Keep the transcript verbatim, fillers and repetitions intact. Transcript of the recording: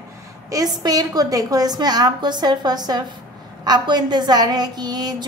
इस पेड़ को देखो, इसमें आपको सिर्फ और सिर्फ आपको इंतज़ार है कि ये।